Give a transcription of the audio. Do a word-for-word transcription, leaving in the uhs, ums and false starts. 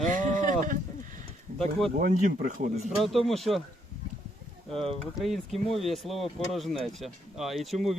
А, так от, Блондин приходить. Справа в тому, що е, в українській мові є слово "порожнеча". А, і чому